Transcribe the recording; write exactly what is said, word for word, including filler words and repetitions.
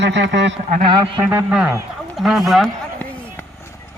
आणि हा चेंडू no no ball.